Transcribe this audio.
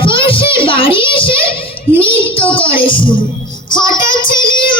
তারপর সে বাড়ি এসে নৃত্য করে শুরু। হঠাৎ ছেলের।